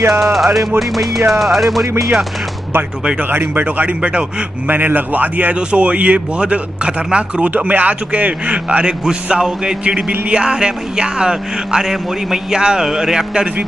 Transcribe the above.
अरे मोरी मैया, अरे मोरी मैया, बैठो बैठो गाड़ी में बैठो, गाड़ी में बैठो। मैंने लगवा दिया है दोस्तों, ये बहुत खतरनाक क्रोध में आ चुके हैं। अरे गुस्सा हो गए चिड़ बिल्लिया। अरे भैया, अरे मोरी मैया, रैप्टर्स भी।